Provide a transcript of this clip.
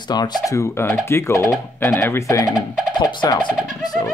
Starts to giggle and everything pops out again. So.